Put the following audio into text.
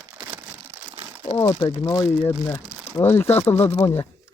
O, te gnoje jedne. No niech zaraz tam zadzwonię.